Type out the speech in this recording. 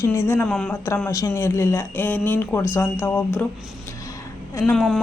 ಇದೆ, ನಮ್ಮಮ್ಮ ಹತ್ರ ಮಷಿನ್ ಇರಲಿಲ್ಲ. ಏ ನೀನು ಕೊಡಿಸು ಅಂತ ಒಬ್ಬರು, ನಮ್ಮಮ್ಮ.